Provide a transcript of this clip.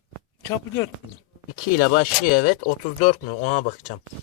Çapı 4 mü? 2 ile başlıyor, evet. 34 mü? Ona bakacağım.